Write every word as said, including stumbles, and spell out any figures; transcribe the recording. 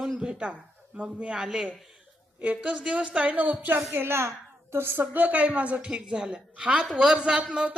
भेटा. मग मी आले. एकच दिवस ताईनं उपचार केला तर सगळं काही माझं ठीक झालं. हात वर जात नव्हता.